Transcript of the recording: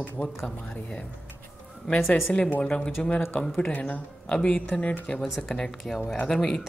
बहुत कम आ रही है। मैं ऐसा इसलिए बोल रहा हूँ कि जो मेरा कंप्यूटर है ना, अभी ईथरनेट केबल से कनेक्ट किया हुआ है। अगर मैं